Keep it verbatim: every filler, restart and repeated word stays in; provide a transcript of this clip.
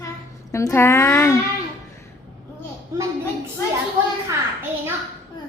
นำทาง มันดึงเสียคนขาดเลยเนาะ.